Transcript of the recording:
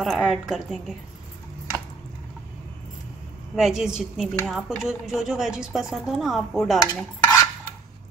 Add कर देंगे। Veggies जितनी भी हैं, आपको जो जो जो वेजीज पसंद हो ना आप वो डाल लें।